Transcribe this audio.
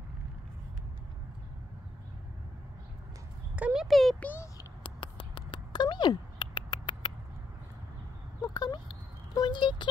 Come here, baby. Come here. Well, come here. You want to lick?